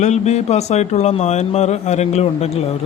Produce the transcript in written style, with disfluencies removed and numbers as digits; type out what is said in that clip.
LLB പാസ്സായിട്ടുള്ള നായന്മാർ ആരെങ്കിലും ഉണ്ടെങ്കിൽ അവർ